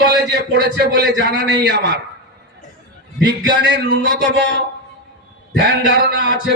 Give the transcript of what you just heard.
কলেজে পড়েছে বলে জানা নেই আমার। বিজ্ঞানের ন্যূনতম ধ্যান ধারণা আছে।